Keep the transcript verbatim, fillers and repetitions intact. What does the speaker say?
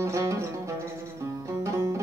(no speech)